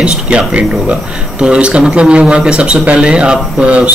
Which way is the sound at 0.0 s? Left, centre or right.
Centre.